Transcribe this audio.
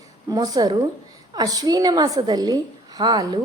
ಮೊಸರು, ಅಶ್ವಿನ ಮಾಸದಲ್ಲಿ ಹಾಲು.